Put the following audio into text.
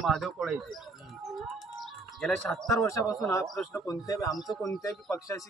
महादेव कोळा इथे गेल्या 76 वर्षापासून हा प्रश्न कोणत्याही आमचं कोणत्याही पक्षाशी.